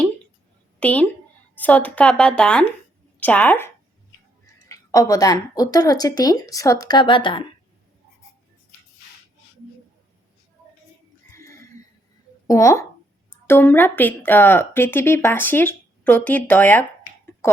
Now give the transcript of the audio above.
3, সদকা বা দান। 4, অবদান। উত্তর হচ্ছে 3, সদকা বা দান। ও তোমরা পৃথিবীবাসীর প্রতি দয়া।